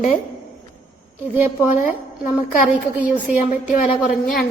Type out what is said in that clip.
ഇതേപോലെ നമുക്ക് കറിക്കൊക്കെ യൂസ് ചെയ്യാൻ പറ്റിയ വില കുറഞ്ഞ.